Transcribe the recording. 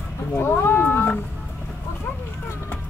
お猿さん。